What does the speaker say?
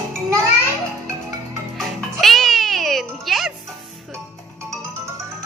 9, 10. Yes.